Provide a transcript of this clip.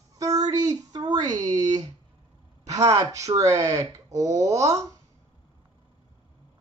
33, Patrick Roy.